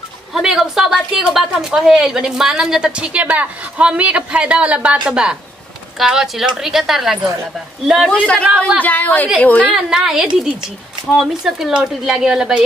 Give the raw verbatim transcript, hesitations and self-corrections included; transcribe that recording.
हम एगो सब बात के एगो बात हम कहे आइल बनी, मानम जा त ठीके बा, हम एक फायदा वाला बात बा। का छी लॉटरी का तार लागे वाला बा? लॉटरी त रहुआ जाए होए के होई। ना ना ए दीदी जी, हम ही सबके लॉटरी लागे वाला बा।